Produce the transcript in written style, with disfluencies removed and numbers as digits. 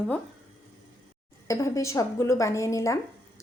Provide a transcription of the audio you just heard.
এভাবে সবগুলো বানিয়ে নিলাম।